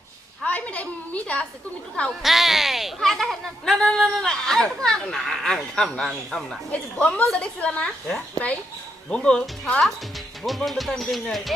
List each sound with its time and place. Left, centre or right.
0.4 s a woman's voice: left
2.2 s speech: centre
6.7 s a woman's voice: centre
10.7 s speech: centre